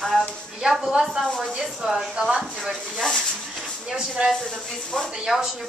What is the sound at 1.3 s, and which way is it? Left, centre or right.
Speech, centre.